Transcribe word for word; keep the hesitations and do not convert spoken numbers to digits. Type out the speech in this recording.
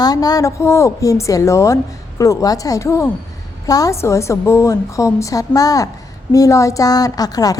หน้านกฮูกพิมพ์เสียนโล้น กรุวัดชายทุ่ง พระสวยสมบูรณ์ คมชัดมาก มีรอยจานอักขระ